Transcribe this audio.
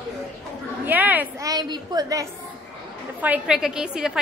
Yes, and we put this, the firecracker. Can you see the